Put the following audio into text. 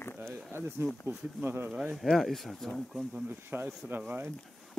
Alles nur Profitmacherei. Ja, ist halt so. Warum kommt so eine Scheiße da rein?